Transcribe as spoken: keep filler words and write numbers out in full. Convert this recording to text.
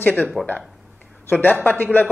Product. So that particular.